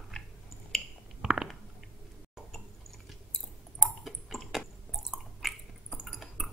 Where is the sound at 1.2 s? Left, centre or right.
Centre.